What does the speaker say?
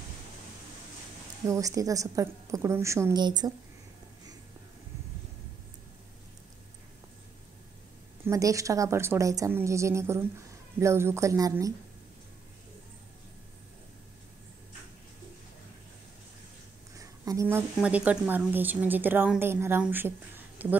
व्यवस्थित असं पकडून शिवून घ्यायचं. मध्ये एक्स्ट्रा कापड सोडायचा म्हणजे जेणेकरून ब्लाऊज उकलणार नाही. आणि मग मध्ये कट मारून घ्यायचे, म्हणजे ते राऊंड आहे ना, राऊंड शेप ते.